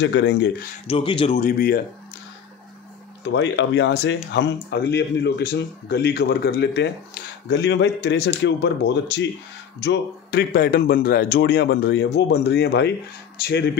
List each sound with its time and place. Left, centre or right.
0.0 s speech: left
0.8 s speech: centre; by 1.8 s left
3.3 s a man's voice: left